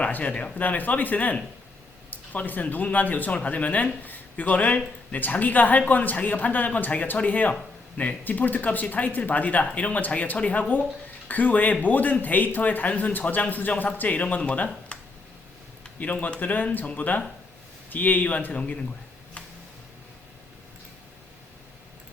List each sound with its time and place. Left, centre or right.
0.0 s speech: left
16.2 s speech: left